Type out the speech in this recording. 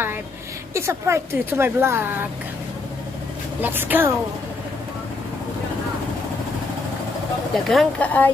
It's a part 2 to my vlog. Let's go! Daghang kaayo.